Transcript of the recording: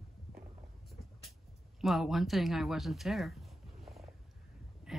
Well, one thing, I wasn't there.